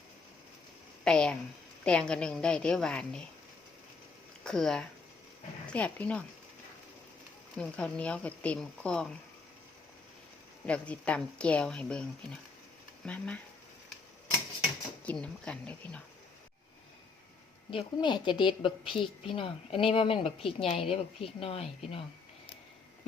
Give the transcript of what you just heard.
แตง แตงก็นึ่งได้เด้ หวานเด้ เขือ แซ่บพี่น้อง นึ่งข้าวเหนียวก็เต็มกอง แล้วก็สิตำแจ่วให้เบิ่งพี่น้อง มา มา กินนำกันเด้อพี่น้อง เดี๋ยวคุณแม่จะเด็ดบักพริกพี่น้อง อันนี้บ่แม่นบักพริกใหญ่เด้ บักพริกน้อยพี่น้อง